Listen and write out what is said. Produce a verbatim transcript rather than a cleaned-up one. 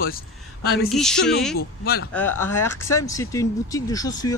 Poste. Ah, Un mais c'est ce guichet. Logo, voilà. Euh, à Herxheim, c'était une boutique de chaussures.